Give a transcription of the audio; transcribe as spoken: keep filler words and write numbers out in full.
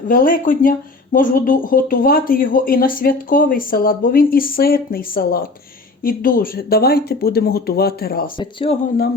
Великодня можу готувати його і на святковий салат, бо він і ситний салат. І дуже. Давайте будемо готувати разом. Для цього нам